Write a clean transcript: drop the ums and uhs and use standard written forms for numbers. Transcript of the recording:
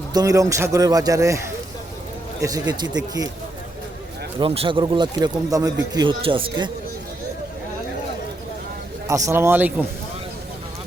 একদমই রংসাগরের বাজারে এসে গেছি, দেখি রংসাগরগুলো কীরকম দামে বিক্রি হচ্ছে আজকে। আসসালামু আলাইকুম।